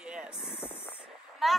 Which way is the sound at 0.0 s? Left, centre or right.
Centre.